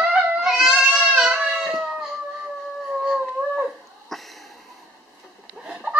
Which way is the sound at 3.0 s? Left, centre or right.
Centre.